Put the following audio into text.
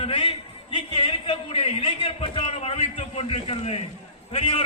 இங்கே இருக்கக்கூடிய இளைஞர் பட்டாளம் வரவேற்றுக் கொண்டிருக்கிறது. பெரியோர்.